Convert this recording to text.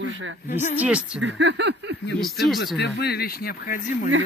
Естественно. Не, ну Естественно. ТБ вещь необходимая.